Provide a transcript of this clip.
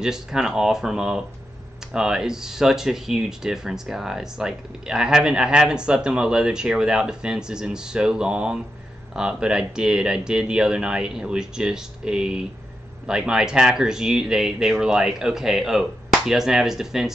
Just kind of offer them up. It's such a huge difference, guys. Like I haven't slept on my leather chair without defenses in so long, but I did the other night, and it was just like my attackers, they were like, okay, oh, he doesn't have his defense.